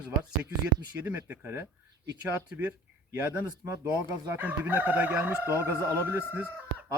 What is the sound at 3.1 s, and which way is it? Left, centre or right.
Speech, right.